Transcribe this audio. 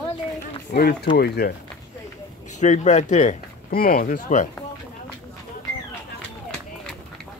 Where the toys at? Straight back there. Come on, this way.